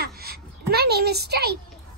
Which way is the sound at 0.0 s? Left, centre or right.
Right.